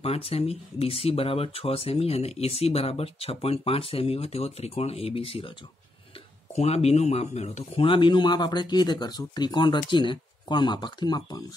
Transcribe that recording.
5 semi, BC બરાબર 6 semi અને એસી બરાબર 6.5 સેમી હોય તેવો ત્રિકોણ એબીસી રચો. ખૂણા બીનું માપ મેળવો. તો ખૂણા બીનું માપ આપણે કેવી રીતે કરશું? ત્રિકોણ રચીને કોણ માપકથી માપવાનું છે.